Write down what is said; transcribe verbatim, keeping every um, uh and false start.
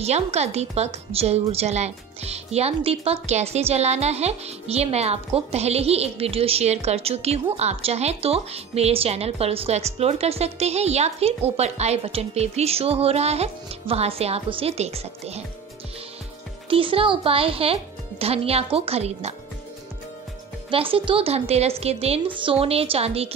यम का दीपक जरूर जलाएं। यम दीपक कैसे जलाना है ये मैं आपको पहले ही एक वीडियो शेयर कर चुकी हूँ। आप चाहें तो मेरे चैनल पर उसको एक्सप्लोर कर सकते हैं या फिर ऊपर आई बटन पे भी शो हो रहा है, वहाँ से आप उसे देख सकते हैं। तीसरा उपाय है धनिया को खरीदना। वैसे तो धनतेरस के दिन सोने चांदी की।